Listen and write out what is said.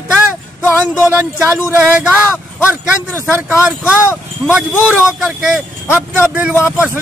तो आंदोलन चालू रहेगा और केंद्र सरकार को मजबूर होकर के अपना बिल वापस।